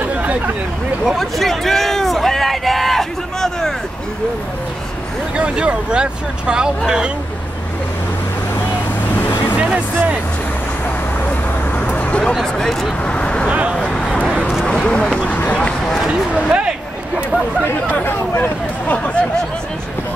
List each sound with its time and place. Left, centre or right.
0.0 s vehicle: right
1.0 s a sound: centre
5.3 s speech: centre
9.6 s speech: right
11.8 s a sound: left
12.5 s speech: centre
13.1 s vehicle: centre
13.5 s speech: right
13.7 s a sound: centre
14.7 s speech: centre
16.4 s speech: centre
18.0 s speech: left